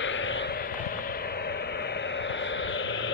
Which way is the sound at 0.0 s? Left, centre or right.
Left.